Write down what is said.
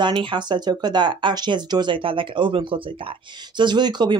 Dining house at Tokyo that actually has doors like that, that can open and close like that. So it's really cool.